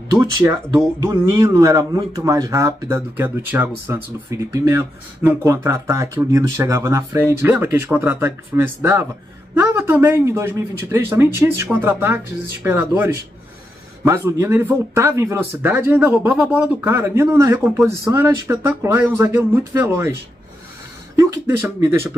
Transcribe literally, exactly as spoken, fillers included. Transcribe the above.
Do, Tia, do, do Nino era muito mais rápida do que a do Thiago Santos, do Felipe Melo. Num contra-ataque, o Nino chegava na frente. Lembra aqueles contra-ataques que o Fluminense dava? Dava também em dois mil e vinte e três, também tinha esses contra-ataques desesperadores. Mas o Nino, ele voltava em velocidade e ainda roubava a bola do cara. Nino na recomposição era espetacular, é um zagueiro muito veloz. E o que deixa, me deixa